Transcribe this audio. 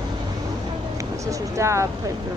My sister's dad played for